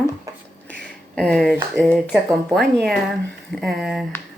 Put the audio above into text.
Ця компанія.